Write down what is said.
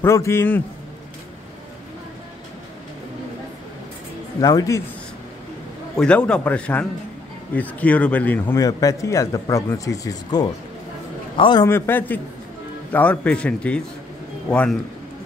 Protein. Now it is without operation is curable in homeopathy as the prognosis is good. Our homeopathic, our patient is one.